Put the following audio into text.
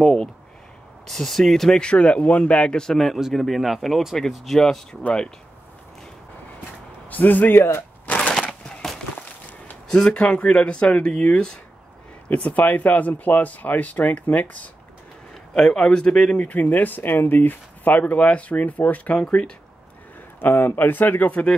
Mold to make sure that one bag of cement was going to be enough, and it looks like it's just right. So this is the concrete I decided to use. It's the 5000 plus high strength mix. I was debating between this and the fiberglass reinforced concrete. I decided to go for this.